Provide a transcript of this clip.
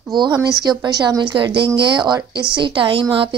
वो हम इसके ऊपर शामिल कर देंगे। और इसी टाइम आप